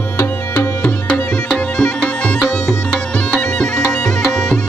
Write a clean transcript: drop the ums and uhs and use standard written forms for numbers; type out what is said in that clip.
(no speech)